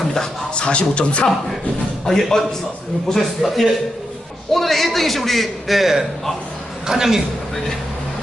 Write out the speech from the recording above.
합니다. 45.3. 아, 예, 고생하셨습니다. 예. 오늘의 1등이신 우리, 예, 간장님.